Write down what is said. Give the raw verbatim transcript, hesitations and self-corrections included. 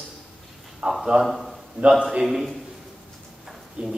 Are done not really in the